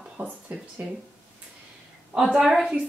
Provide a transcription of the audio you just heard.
Positive too. Are directly